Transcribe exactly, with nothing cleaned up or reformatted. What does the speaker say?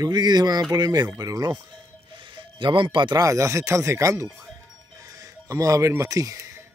Yo creí que se van a poner mejor, pero no. Ya van para atrás, ya se están secando. Vamos a ver, Martín.